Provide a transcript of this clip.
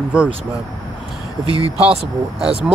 Verse, man. If it be possible, as